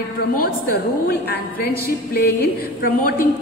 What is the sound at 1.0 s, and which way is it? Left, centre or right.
Speech, left.